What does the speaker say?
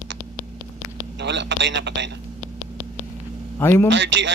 Wala, patay na, patay na. Ayaw mo. RG,